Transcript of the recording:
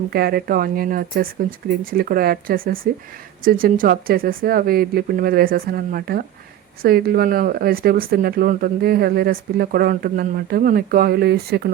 Carrot, onion వచ్చేసి కొంచెం green chilli కూడా యాడ్ చేసేసి చిన్న చిన్న చాప్ చేసేసి అవి ఇడ్లీ పిండి మీద వేసేసాను అనమాట. సో ఇడ్లీ మనం వెజిటేబుల్స్ తిన్నట్లు ఉంటుంది, హెల్దీ రెసిపీలో కూడా ఉంటుంది అనమాట. మనం ఎక్కువ ఆయిల్ యూజ్ చేయకుండా.